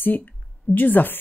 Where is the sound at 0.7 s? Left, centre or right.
Left.